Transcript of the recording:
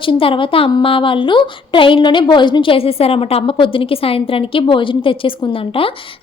వచ్చిన తర్వాత అమ్మ వాళ్ళు ట్రైన్లోనే భోజనం చేసేసారన్నమాట. అమ్మ పొద్దునకి సాయంత్రానికి భోజనం తెచ్చేసుకుందంట.